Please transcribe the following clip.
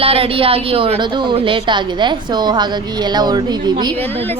ಎಲ್ಲ ರೆಡಿಯಾಗಿ ಹೊರಡೋದು ಲೇಟ್ ಆಗಿದೆ. ಸೊ ಹಾಗಾಗಿ ಎಲ್ಲ ಹೊರಟಿದ್ದೀವಿ.